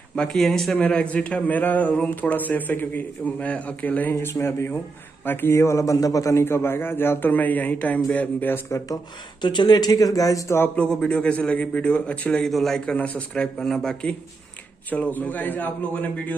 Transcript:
बाकी यहीं से मेरा एग्जिट है। मेरा रूम थोड़ा सेफ है क्योंकि मैं अकेले ही इसमें अभी हूँ। बाकी ये वाला बंदा पता नहीं कब आएगा, ज़्यादातर मैं यहीं टाइम व्यस्त करता हूँ। तो चलिए ठीक है गाइज, तो आप लोगों को वीडियो कैसी लगी, वीडियो अच्छी लगी तो लाइक करना, सब्सक्राइब करना। बाकी चलो मिलते हैं। आप लोगों ने वीडियो।